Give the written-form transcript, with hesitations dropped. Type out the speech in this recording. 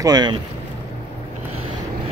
Clam.